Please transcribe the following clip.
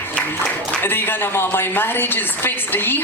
ಇದೀಗ ನಮ್ಮ my marriage is fixed ಈ.